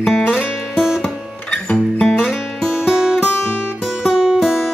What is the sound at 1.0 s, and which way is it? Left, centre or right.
Music, left.